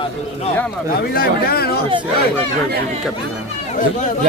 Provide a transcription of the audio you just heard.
ရမှာပြီးလိုက်မတန်းနဲ့နော်။ ဆရာဘယ်ကပ်ပြီးသား။